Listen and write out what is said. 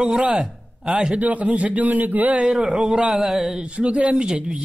وراه. شدوا الوقت شدوا منك يروحوا وراه، سلوك راه مجهد.